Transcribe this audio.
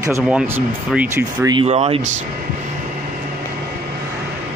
Because I want some 323 rides.